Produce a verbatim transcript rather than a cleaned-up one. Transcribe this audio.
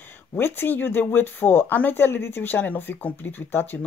Wetin you dey wait for? Anointed Lady T V channel no fit complete without you.